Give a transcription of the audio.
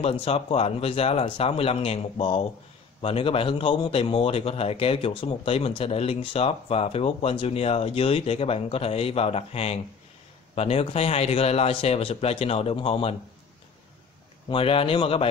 Bên shop của ảnh với giá là 65.000 một bộ. Và nếu các bạn hứng thú muốn tìm mua thì có thể kéo chuột xuống một tí, mình sẽ để link shop và Facebook của anh Junior ở dưới để các bạn có thể vào đặt hàng. Và nếu thấy hay thì có thể like, share và subscribe channel để ủng hộ mình. Ngoài ra nếu mà các bạn